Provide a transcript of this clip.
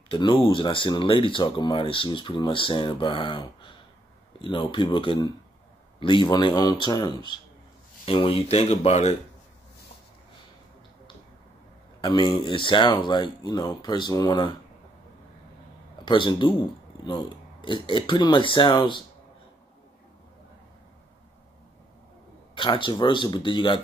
the news and I seen a lady talking about it. She was pretty much saying about how, you know, people can leave on their own terms. And when you think about it, I mean, it sounds like, you know, a person do, you know, it pretty much sounds controversial, but then you got to